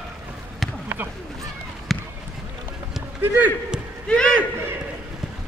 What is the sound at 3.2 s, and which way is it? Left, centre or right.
Speech, right.